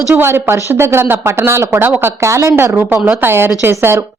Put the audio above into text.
రోజువారీ పరిశుద్ధ గ్రంథ పఠనాలు కూడా ఒక క్యాలెండర్ రూపంలో తయారు చేశారు.